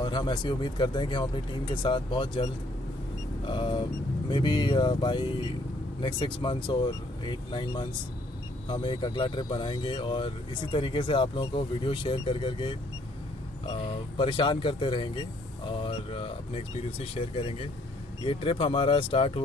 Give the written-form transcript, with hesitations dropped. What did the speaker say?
और हम ऐसी उम्मीद करते हैं कि हम अपनी टीम के साथ बहुत जल्द maybe by next 6 months और 8-9 मंथ्स हम एक अगला ट्रिप बनाएंगे और इसी तरीके से आप लोगों को वीडियो शेयर कर करके परेशान करते रहेंगे और अपने एक्सपीरियंसेस शेयर करेंगे। ये ट्रिप हमारा स्टार्ट हुआ।